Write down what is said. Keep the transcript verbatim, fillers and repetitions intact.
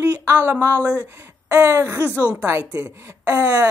Allemaal uh, gezondheid. Uh,